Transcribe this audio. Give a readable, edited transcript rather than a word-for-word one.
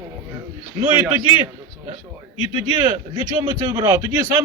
Ну і тоді для чого ми це вибирали? Тоді саме.